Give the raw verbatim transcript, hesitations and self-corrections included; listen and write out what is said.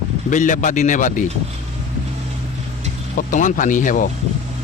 বেললে বাদি নে বাদি বর্তমান পানি হেব।